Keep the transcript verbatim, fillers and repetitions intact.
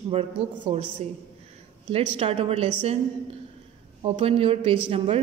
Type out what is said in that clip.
Workbook four C. Let's start our lesson. Open your page number.